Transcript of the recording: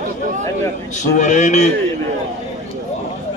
Su u areni.